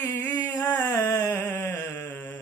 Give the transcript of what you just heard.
है।